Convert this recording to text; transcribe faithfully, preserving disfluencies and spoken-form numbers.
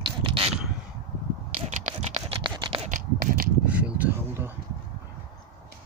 Filter holder.